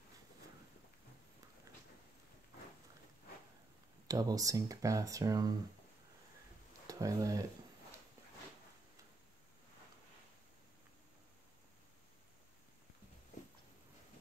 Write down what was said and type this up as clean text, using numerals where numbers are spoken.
Double sink bathroom, toilet.